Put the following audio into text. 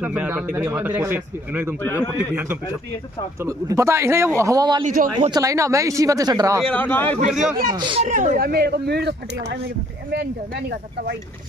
मैं प्रतीक भैया वहां तक पहुंचे, इन्होंने एकदम चला गया, प्रतीक भैया एकदम पीछे। चलो। पता है इसने ये हवा वाली जो वो चलाई ना, मैं इसी वजह से डरा। यार मेरे को मेरी तो फट रही है भाई, मेरी फट रही है, मैं नहीं कर सकता भाई।